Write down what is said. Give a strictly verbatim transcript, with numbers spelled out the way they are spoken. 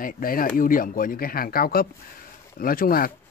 Đấy, đấy là ưu điểm của những cái hàng cao cấp. Nói chung là.